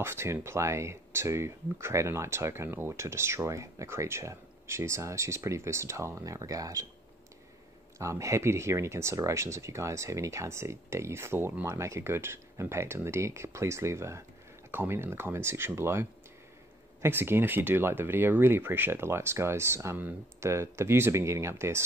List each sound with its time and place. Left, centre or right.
0.0 s speech: right
8.0 s speech: right